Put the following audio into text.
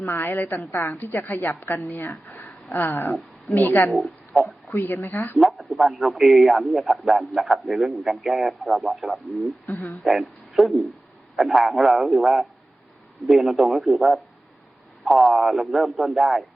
หมายอะไรต่างๆ ที่จะขยับกันเนี่ย มีการ คุยกันไหมคะ ณปัจจุบันเราพยายามที่จะผลักดันนะครับ ในเรื่องของการแก้พรบฉบับนี้ แต่ซึ่งปัญหาของเราก็คือว่า เรียนตรงๆก็คือว่า พอเราเริ่มต้นได้